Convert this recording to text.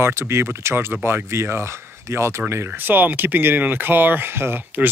To be able to charge the bike via the alternator. So I'm keeping it in a car. There is